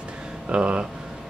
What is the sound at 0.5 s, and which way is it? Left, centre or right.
Speech, right.